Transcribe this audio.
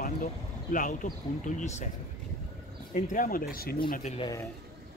Quando l'auto appunto gli serve. Entriamo adesso in una delle